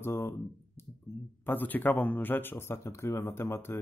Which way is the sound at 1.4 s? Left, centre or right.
Left.